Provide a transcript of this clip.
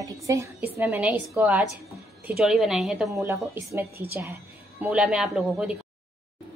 ठीक से। इसमें मैंने इसको आज थिचौड़ी बनाई है, तो मूला को इसमें थीचा है। मूला मैं आप लोगों को दिखा।